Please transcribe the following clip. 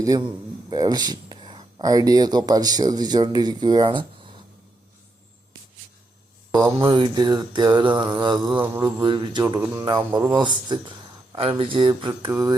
Election ID ഒക്കെ പരിശോധിച്ചുകൊണ്ടിരിക്കുകയാണ്. Form വീട്ടിലെത്തി അവർ നൽകും. അത് നമ്മൾ പൂരിപ്പിച്ച് കൊടുക്കണം. നവംബർ മാസത്തിൽ ആരംഭിച്ച ഈ പ്രക്രിയ.